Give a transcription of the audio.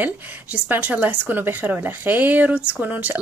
J'espère ان شاء الله تكونوا بخير وعلى خير وتكونوا ان شاء.